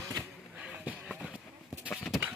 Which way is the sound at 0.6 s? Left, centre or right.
Centre.